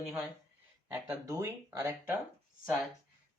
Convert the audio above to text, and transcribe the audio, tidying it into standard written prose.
হয়, একটা 2 আর একটা 4।